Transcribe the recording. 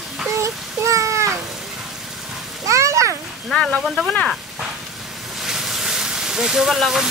না লবণ দেবো না, জেঠু আবার লবণ।